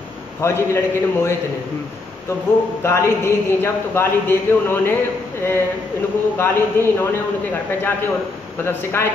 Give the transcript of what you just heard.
फौजी के लड़के ने, मोहित ने। तो वो गाली दी थी जब, तो गाली दे के उन्होंने इनको गाली दी, इन्होंने उनके घर पे जाके मतलब शिकायत।